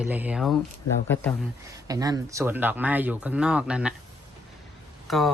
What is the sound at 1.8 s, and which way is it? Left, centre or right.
Speech, centre.